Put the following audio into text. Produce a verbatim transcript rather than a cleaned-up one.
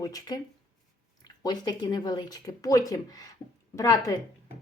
Очки, ось такі невеличкі. Потім брати.